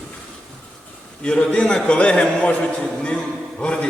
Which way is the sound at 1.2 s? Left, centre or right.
Centre.